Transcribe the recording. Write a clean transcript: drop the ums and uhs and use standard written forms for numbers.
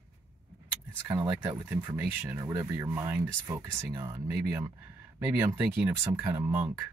It's kind of like that with information or whatever your mind is focusing on. Maybe I'm thinking of some kind of monk.